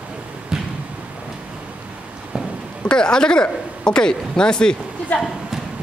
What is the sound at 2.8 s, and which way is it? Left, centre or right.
Speech, left.